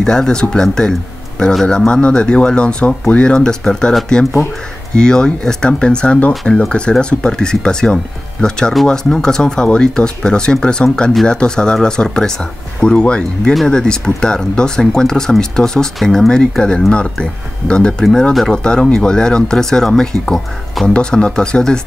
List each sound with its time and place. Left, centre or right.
0.0 s speech: centre
1.9 s speech: centre